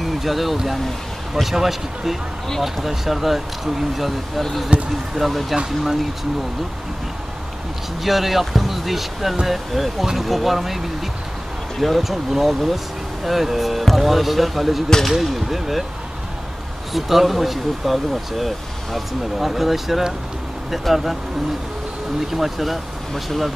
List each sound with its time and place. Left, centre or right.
0.0 s speech: centre
4.7 s speech: right
5.1 s speech: centre
8.0 s speech: centre
11.8 s speech: centre
16.9 s speech: centre
22.3 s speech: centre